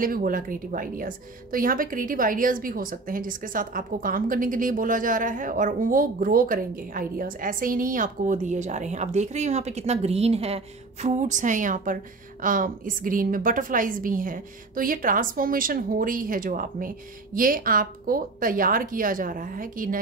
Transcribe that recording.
भी बोला creative ideas, तो यहाँ पे क्रिएटिव आइडियाज़ भी हो सकते हैं जिसके साथ आपको काम करने के लिए बोला जा रहा है और वो ग्रो करेंगे आइडियाज़, ऐसे ही नहीं आपको वो दिए जा रहे हैं। आप देख रहे हो यहाँ पे कितना ग्रीन है, फ्रूट्स हैं यहाँ पर, इस ग्रीन में बटरफ्लाइज भी हैं। तो ये ट्रांसफॉर्मेशन हो रही है जो आप में, ये आपको तैयार किया जा रहा है कि।